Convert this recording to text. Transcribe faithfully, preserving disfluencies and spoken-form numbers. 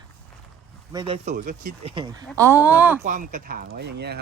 ไม่ได้สูตรก็คิดเอง อ๋อ เราก็คว่ำกระถางไว้อย่างเงี้ยครับ